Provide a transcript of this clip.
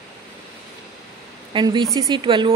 And VCC 12